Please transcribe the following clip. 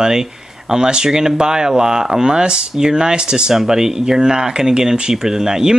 Unless you're going to buy a lot, unless you're nice to somebody, you're not going to get them cheaper than that. You